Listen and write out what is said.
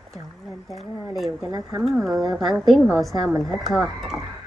Trộn lên cho nó đều cho nó thấm, khoảng tiếng hồ sau mình hãy kho.